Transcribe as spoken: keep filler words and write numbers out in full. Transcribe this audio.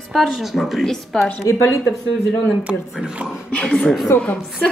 Спаржу. Смотри. Из спаржи. И полито все зеленым перцем. Соком.